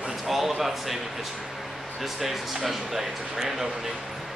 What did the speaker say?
But it's all about saving history. This day is a special day. It's a grand opening.